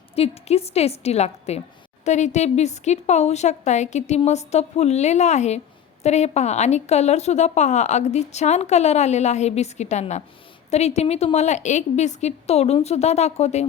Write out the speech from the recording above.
तितकीच टेस्टी लागते. तर इथे बिस्किट पाहू शकताय किती मस्त फुललेलं आहे. तर हे पहा आणि कलरसुद्धा पहा, अगदी छान कलर आलेला आहे बिस्किटांना. तर इथे मी तुम्हाला एक बिस्किट तोडूनसुद्धा दाखवते.